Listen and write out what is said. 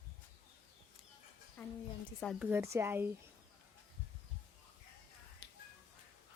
आणि आमची सातघरची आई.